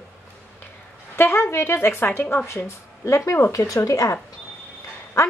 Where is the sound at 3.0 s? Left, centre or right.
Left.